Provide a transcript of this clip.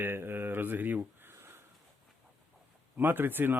Розігрів матриці на.